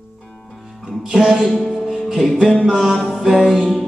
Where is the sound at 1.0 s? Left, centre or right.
Centre.